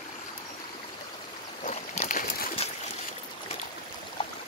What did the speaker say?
(no speech)